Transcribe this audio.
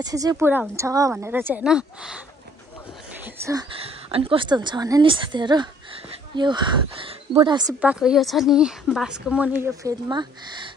चाहिँ पुरा हुन्छ भनेर चाहिँ होइन। अनि कस्तो हुन्छ भने नि साथीहरू, यो बुढा सिप्पाको यो छ नि बाँसको मुनि यो फेदमा।